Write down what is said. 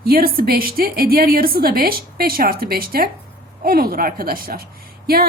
Yarısı 5'ti. Diğer yarısı da 5. 5 artı 5'ten 10 olur arkadaşlar. Yani